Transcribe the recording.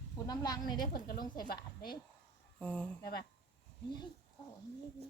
ຜູ້ນຳຫຼັງນີ້ເດ້ เพิ่นก็ลงใส่บาตรเด้ แล้วว่า นี่ไง โอ้ นี่